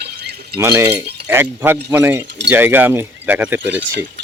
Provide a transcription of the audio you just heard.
মানে এক ভাগ মানে জায়গা আমি দেখাতে পেরেছি।